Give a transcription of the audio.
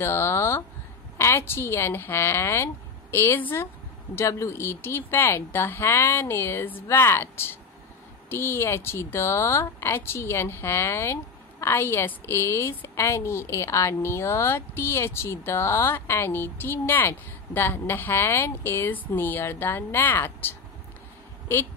The, H-E-N hen, is W-E-T wet. The hen is wet. T-H-E the, H-E-N hen, I-S is, N-E-A-R near, T-H-E the, N-E-T net. The hen is near the net. It.